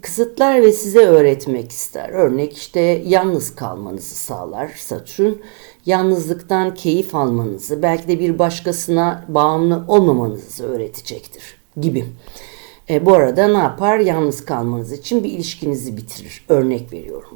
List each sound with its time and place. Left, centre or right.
0.0 s a woman's voice: centre
13.1 s a woman's voice: centre
14.3 s a woman's voice: right
14.5 s a woman's voice: centre